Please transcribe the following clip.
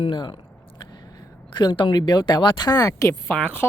เครื่องต้อง rebuild แต่ว่าถ้าเก็บฝาคร